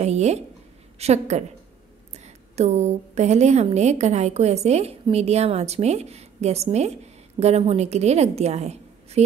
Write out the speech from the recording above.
चाहिए शक्कर। तो पहले हमने कढ़ाई को ऐसे मीडियम आंच में गैस में गर्म होने के लिए रख दिया है। फिर।